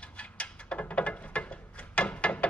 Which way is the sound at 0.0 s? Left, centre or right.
Left.